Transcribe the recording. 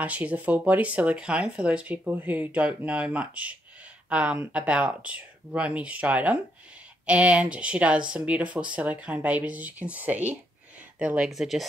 She's a full body silicone for those people who don't know much about Romy Strydom. And she does some beautiful silicone babies, as you can see. Their legs are just